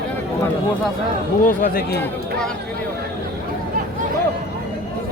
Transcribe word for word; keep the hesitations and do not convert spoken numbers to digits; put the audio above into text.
গোস আছে। গোস আছে কি?